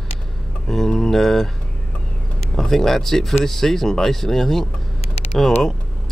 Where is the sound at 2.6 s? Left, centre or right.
Centre.